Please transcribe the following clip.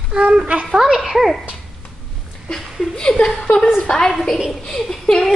I thought it hurt. The phone's vibrating.